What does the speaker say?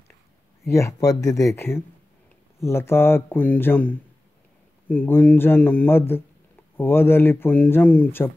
यह पद्य देखें। लता कुंजम गुंजन मद वदलिपुंजम च।